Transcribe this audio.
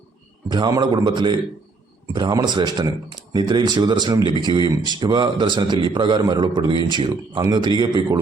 ബ്രാഹ്മണ കുടുംബത്തിലെ ബ്രാഹ്മണ ശ്രേഷ്ഠന് നിദ്രയിൽ ശിവദർശനം ലഭിക്കുകയും ശിവദർശനത്തിൽ ഇപ്രകാരം അരുളപ്പെടുകയും ചെയ്തു: അങ്ങ് തിരികെ പോയിക്കോളൂ.